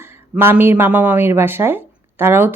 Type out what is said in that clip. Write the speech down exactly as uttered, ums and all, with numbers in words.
মামির মামা মামির বাসায়, তারাও।